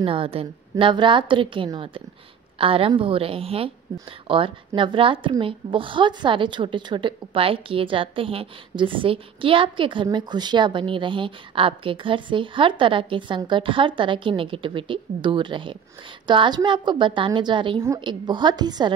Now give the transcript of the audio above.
9 दिन, नवरात्र के 9 दिन आरंभ हो रहे हैं और नवरात्र में बहुत सारे छोटे छोटे उपाय किए जाते हैं जिससे कि आपके घर में खुशियां बनी रहें, आपके घर से हर तरह के संकट, हर तरह की नेगेटिविटी दूर रहे। तो आज मैं आपको बताने जा रही हूँ एक बहुत ही सरल।